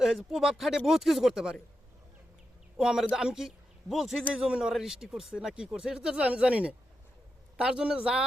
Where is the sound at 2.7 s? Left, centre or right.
Centre.